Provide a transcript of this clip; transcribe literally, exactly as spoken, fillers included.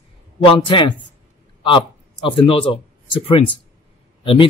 one tenth up of the nozzle to print. And